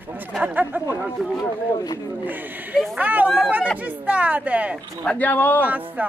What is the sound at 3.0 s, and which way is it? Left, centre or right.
A woman's voice, right.